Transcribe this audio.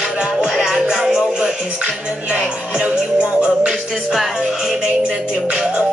What I come over and spend the night. Know you want a bitch this fly. It ain't nothing but a.